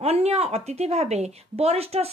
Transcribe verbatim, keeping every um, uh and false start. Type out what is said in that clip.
ଅନ୍ୟ ଅତିଥି ଭାବେ ବରିଷ୍ଠ।